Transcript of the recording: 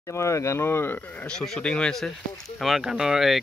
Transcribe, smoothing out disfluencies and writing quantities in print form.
আমাৰ গানৰ শ্বুটিং হৈ আছে। আমাৰ গানৰ।